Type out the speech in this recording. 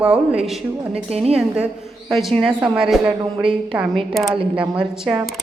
Bowl લઈશું અને તેની અંદર ઝીણા સમારેલા ડુંગળી, ટામેટાં, લીલા મરચાં.